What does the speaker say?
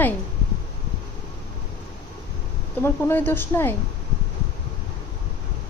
তোমার কোনোই দোষ নাই।